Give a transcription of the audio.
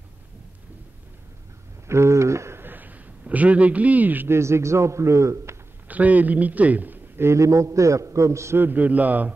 Je néglige des exemples très limités et élémentaires comme ceux de la